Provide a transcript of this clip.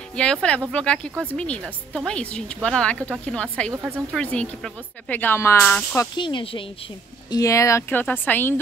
E aí eu falei, ah, vou vlogar aqui com as meninas. Então é isso, gente, bora lá que eu tô aqui no Assaí, vou fazer um tourzinho aqui pra você. Vai pegar uma coquinha, gente, e é que ela tá saindo.